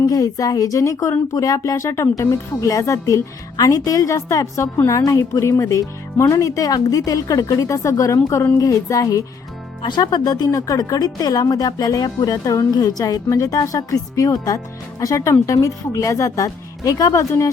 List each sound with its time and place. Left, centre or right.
0.0 s speech: left
9.8 s speech: left